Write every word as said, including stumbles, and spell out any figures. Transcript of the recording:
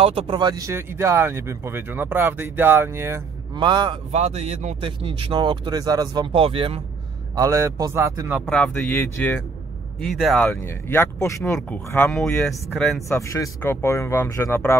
Auto prowadzi się idealnie, bym powiedział, naprawdę idealnie. Ma wadę jedną techniczną, o której zaraz Wam powiem, ale poza tym naprawdę jedzie idealnie. Jak po sznurku, hamuje, skręca, wszystko. Powiem Wam, że naprawdę.